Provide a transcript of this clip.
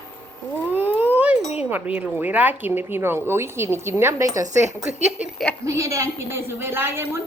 โอ้ยมีหอดเวลงเวลากินเลยพี่น้องโอ้ยกินกินน้ำได้ก็แซ่บคือยายแดง ไม่ใช่แดงกินได้สุเวลายายมุน